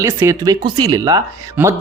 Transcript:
ಸೇತುವೆ ಕುಸಿಯಲಿಲ್ಲ.